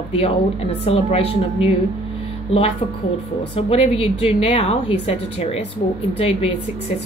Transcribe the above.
Of the old and a celebration of new life are called for. So whatever you do now here, Sagittarius, will indeed be a success.